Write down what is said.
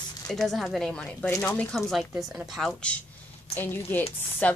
It doesn't have the name on it, but it normally comes like this in a pouch, and you get 7.